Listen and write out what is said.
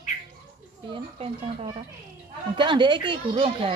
Piye penceng ta ora? Enggak, ndek iki gurung.